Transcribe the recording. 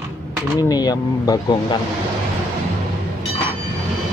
Ini nih yang membagongkan.